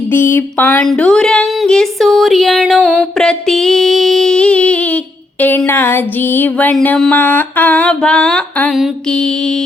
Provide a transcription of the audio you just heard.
પાંડુરંગી સૂર્યનો પ્રતીક, એના જીવનમાં આભા અંકી.